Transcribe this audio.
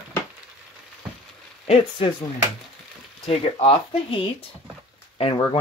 It's sizzling. Take it off the heat, and we're going